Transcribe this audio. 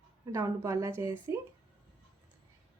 Round బాల్లా చేసి.